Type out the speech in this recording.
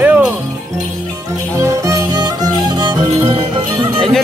Ayo.